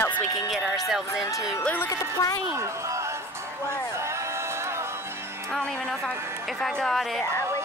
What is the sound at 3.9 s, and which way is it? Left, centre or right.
Music, right.